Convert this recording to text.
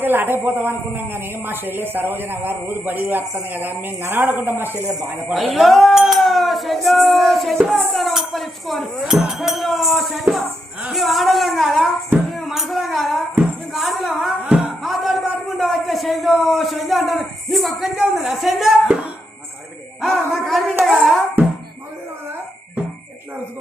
అటే పోతాం అనుకున్నాం కానీ మా చెల్లె సరోజన గారు రోజు బడి వస్తుంది కదా, మేము కనబడకుండా మా చెల్లె బాధపడతాం. అయ్యో చెల్లో చెల్లో అంటారు అప్పలిచ్చుకొని. చెల్లో చెల్లో, మేము ఆడలేం కాదా? మేము మనుషులం కాదా? మేము గాడిదలమా? మాతో పట్టుకుంటా వచ్చే చెల్లో చెల్లో అంటారు. నీకు ఒక్కరికే ఉన్నదా చెల్లో? మా కాడిబిడ్డ కాదా? ఎట్లా?